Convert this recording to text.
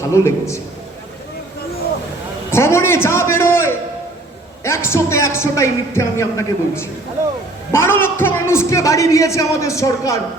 ভালো লেগেছে। খবরে যা বেরোয় 100-তে 100টাই মিথ্যে, আমি আপনাকে বলছি। 12 লক্ষ মানুষকে বাড়ি দিয়েছে আমাদের সরকার।